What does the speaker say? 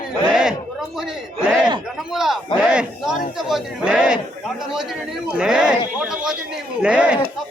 లే. గుర్రముని. లే. గణముల. లే. సారించబోతిని. లే. దాటబోతిని నీవు. లే. కోటబోతిని నీవు. లే.